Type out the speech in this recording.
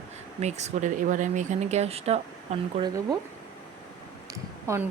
Mix করে এবারে আমি এখানে গ্যাসটা অন করে দেবো। অন।